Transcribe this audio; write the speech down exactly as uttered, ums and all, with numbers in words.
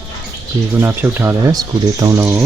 ဒီခုနဖြုတ်ထားတဲ့ screw လေးသုံးလုံးကို။